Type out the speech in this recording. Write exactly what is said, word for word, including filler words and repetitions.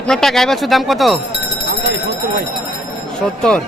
আপনারটা গাই বাছুর দাম কত? সত্তর।